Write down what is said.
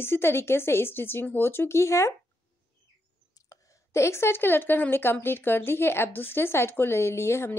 इसी तरीके से स्टिचिंग हो चुकी है। तो एक साइड के लटकन हमने कंप्लीट कर दी है। अब दूसरे साइड को ले लिए हमने।